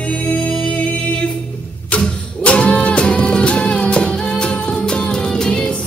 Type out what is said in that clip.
Whoa, Mona Lisa.